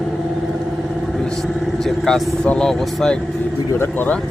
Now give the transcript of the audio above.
ব্রিজের কাজ চলা অবস্থায় এই ভিডিওটা করা।